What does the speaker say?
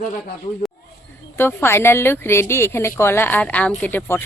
তো final look ready. এখানে কলা আর আম কেটে।